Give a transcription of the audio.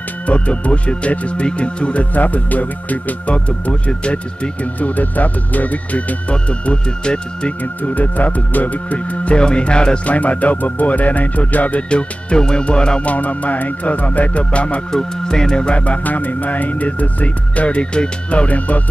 Fuck the bullshit that you're speaking to the top is where we creepin'. Fuck the bullshit that you're speaking to the top is where we creepin'. Fuck the bullshit that you're speaking to the top is where we creepin'. Tell me how to slang my dope, but boy, that ain't your job to do. Doing what I want on mine, cause I'm backed up by my crew. Standing right behind me, man, is the C30 click, loading busters.